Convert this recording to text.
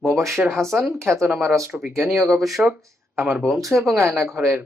মোবাশ্বের হাসান, খ্যাতনামা রাষ্ট্রবিজ্ঞানী ও গবেষক, আমার বন্ধু এবং আয়নাঘরের।